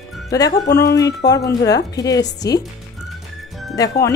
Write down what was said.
তো দেখো 15 মিনিট পর বন্ধুরা ফিরে এসেছি। দেখো।